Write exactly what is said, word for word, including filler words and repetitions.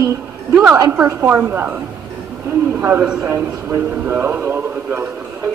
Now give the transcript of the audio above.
Do well and perform well. Do you have a sense with the girls, all of the girls?